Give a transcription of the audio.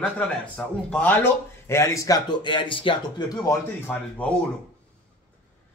Una traversa, un palo e ha rischiato più e più volte di fare il 2-1.